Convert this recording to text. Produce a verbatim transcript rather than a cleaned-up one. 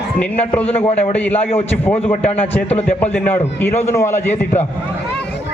నిన్నటి రోజున కూడా ఎవడు ఇలాగే వచ్చి ఫోజు కొట్టాడు, నా చేతిలో దెబ్బలు తిన్నాడు. ఈ రోజు నువ్వు అలా చేతిట్రా.